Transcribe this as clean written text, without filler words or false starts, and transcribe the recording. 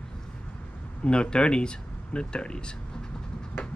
No 30s. No 30s.